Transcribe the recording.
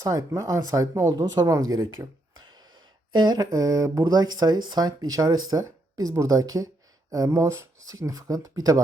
Signed mı unsigned mı olduğunu sormamız gerekiyor. Eğer buradaki sayı signed bir işaretse biz buradaki most significant bit'e.